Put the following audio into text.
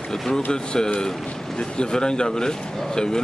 Je trouve que c'est Zéphirin Diabré, c'est venu.